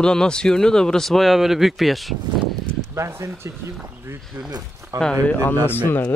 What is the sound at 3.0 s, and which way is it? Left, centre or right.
Speech, right.